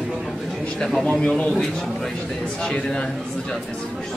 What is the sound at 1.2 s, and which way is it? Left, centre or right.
Speech, left.